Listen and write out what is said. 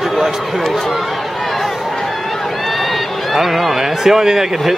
Explanation. I don't know, man. It's the only thing that could hit.